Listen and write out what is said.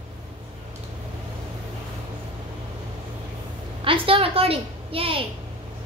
I'm still recording. Yay!